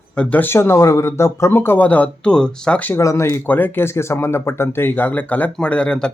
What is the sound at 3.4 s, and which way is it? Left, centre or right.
Speech, left.